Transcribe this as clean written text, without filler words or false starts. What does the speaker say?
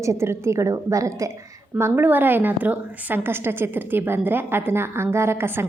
ಚತುರ್ಥಿಗಳು ಬರುತ್ತೆ. ಮಂಗಳವಾರ ಏನಾದರೂ ಸಂಕಷ್ಟ ಚತುರ್ಥಿ ಬಂದರೆ ಅದನ್ನು ಅಂಗಾರಕ.